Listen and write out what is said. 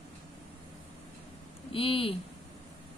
E.